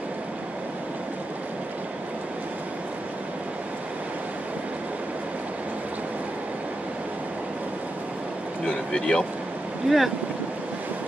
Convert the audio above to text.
Doing a video? Yeah.